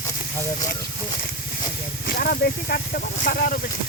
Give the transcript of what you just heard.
1000-1200। যারা বেশি কাটতে পারে তারা আরো বেশি।